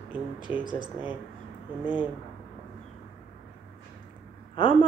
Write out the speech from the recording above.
In Jesus' name, amen.